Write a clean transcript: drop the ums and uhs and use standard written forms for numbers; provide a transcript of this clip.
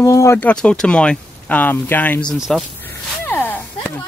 Well, I talk to my games and stuff. Yeah.